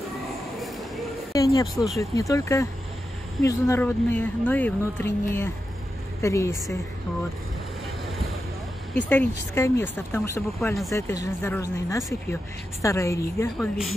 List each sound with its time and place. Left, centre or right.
1.3 s speech: centre
8.9 s speech: centre